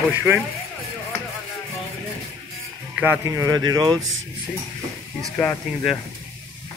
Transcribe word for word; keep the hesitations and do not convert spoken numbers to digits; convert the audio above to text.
Shrimp. Cutting already rolls. See, he's cutting the.